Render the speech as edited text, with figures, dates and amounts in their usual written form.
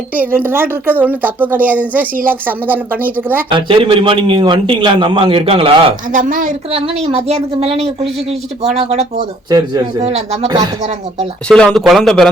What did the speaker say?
2 நாள் இருக்கிறது ஒன்றும் தப்பு கிடையாதுன்னு சார். ஷீலாக்கு சமாதானம் பண்ணிட்டு இருக்கிறேன். சரி மரிமா, நீங்க இங்க வந்துட்டீங்களா? அந்த அம்மா அங்க இருக்காங்களா? அந்த அம்மா இருக்கிறாங்க. நீங்கள் மத்தியானத்துக்கு மேலே நீங்கள் குளிச்சுட்டு போனால் கூட போதும். சரி சரி சரி. அந்த அம்மா பார்த்துக்கிறாங்க இப்பெல்லாம். ஷீலா வந்து குழந்தை.